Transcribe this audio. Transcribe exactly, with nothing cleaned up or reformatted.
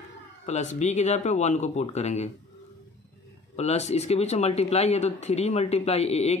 Plus B की जगह पे वन को पुट करेंगे, प्लस इसके बीच में मल्टीप्लाई है तो थ्री मल्टीप्लाई ए।